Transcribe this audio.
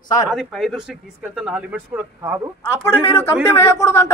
Sir. అది పై దృష్టికి తీసుకెళ్తే నా లిమిట్స్ కూడా కాదు. అప్పుడు మీరు కమిటీ వేయకూడదు.